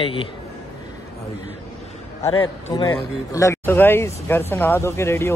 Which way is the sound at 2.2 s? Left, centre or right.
Centre.